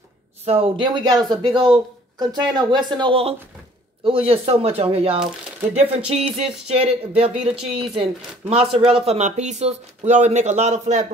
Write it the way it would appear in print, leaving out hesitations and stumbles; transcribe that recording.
So then we got us a big old container of Wesson oil. It was just so much on here, y'all. The different cheeses, cheddar, Velveeta cheese, and mozzarella for my pizzas. We always make a lot of flatbread.